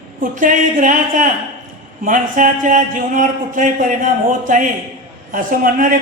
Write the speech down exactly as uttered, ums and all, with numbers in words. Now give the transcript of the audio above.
कुठल्याही ग्रहाचा माणसाच्या जीवनावर कुठलाही परिणाम होत नाही असं म्हणणारे.